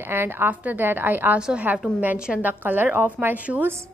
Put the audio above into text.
And after that I also have to mention the color of my shoes.